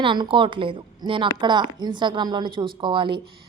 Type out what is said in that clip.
అనుకోవట్లేదు. నేను అక్కడ ఇన్స్టాగ్రామ్లోనే చూసుకోవాలి.